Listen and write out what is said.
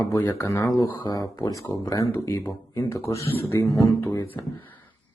Або як аналог польського бренду Ibo. Він також сюди монтується.